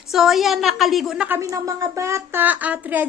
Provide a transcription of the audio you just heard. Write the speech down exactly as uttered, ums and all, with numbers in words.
So, ayan, nakaligo na kami ng mga bata at ready.